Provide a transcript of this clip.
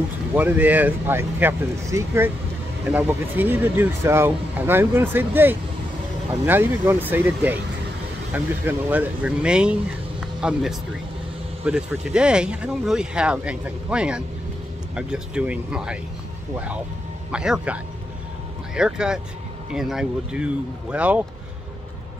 What it is. I've kept it a secret, and I will continue to do so. I'm not even going to say the date. I'm not even going to say the date. I'm just going to let it remain a mystery. But as for today, I don't really have anything planned. I'm just doing my haircut. My haircut, and I will do, well,